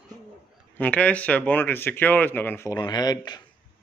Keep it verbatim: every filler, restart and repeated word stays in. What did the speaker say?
Okay, so bonnet is secure, it's not gonna fall on her head.